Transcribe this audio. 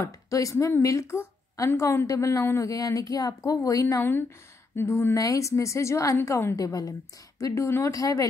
तो इसमें milk uncountable noun हो गया, यानी कि आपको वही नाउन ढूंढना है इसमें से जो अनकाउंटेबल है। We do not have.